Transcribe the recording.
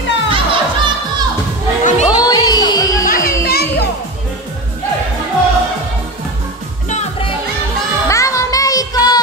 ¡Uy! ¡Vamos, México!